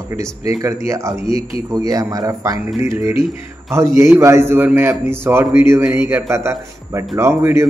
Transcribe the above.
Chocolate spray कर दिया और ये केक हो गया हमारा फाइनली रेडी। और यही वॉइस ओवर मैं अपनी शॉर्ट वीडियो में नहीं कर पाता, but long video.